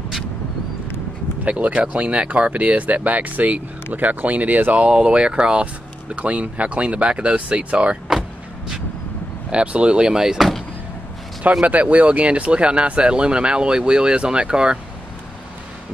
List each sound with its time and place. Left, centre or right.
1.4 s speech: right
4.8 s speech: right
8.1 s vehicle: centre
9.5 s speech: right
11.6 s speech: right